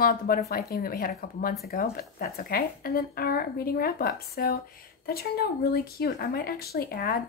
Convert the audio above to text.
Not the butterfly theme that we had a couple months ago, but that's okay. And then our reading wrap up. So that turned out really cute. I might actually add